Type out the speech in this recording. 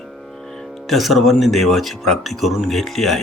त्या सर्वांनी देवाची प्राप्ती करून घेतली आहे.